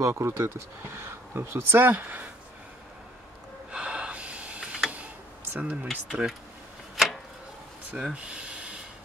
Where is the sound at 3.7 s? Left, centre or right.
Centre.